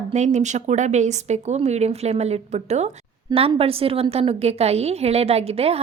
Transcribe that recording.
15 ನಿಮಿಷ ಕೂಡ ಬೇಯಿಸಬೇಕು ಮೀಡಿಯಮ್ ಫ್ಲೇಮಲ್ಲಿ ಇಟ್ಬಿಟ್ಟು. ನಾನು ಬಳಸಿರುವಂಥ ನುಗ್ಗೆಕಾಯಿ ಎಳೆದಾಗಿದೆ.